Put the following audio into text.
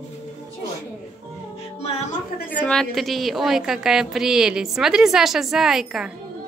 Мама фотографирует. Смотри, ой, какая прелесть. Смотри, Саша, зайка.